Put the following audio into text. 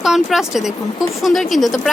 কন্ট্রাস্টে দেখুন, খুব সুন্দর কিন্তু। তো।